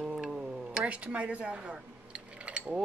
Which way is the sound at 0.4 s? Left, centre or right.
Right.